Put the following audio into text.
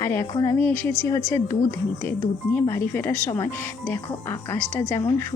আর এখন আমি এসেছি হচ্ছে দুধ নিতে। দুধ নিয়ে বাড়ি ফেরার সময় দেখো আকাশটা যেমন।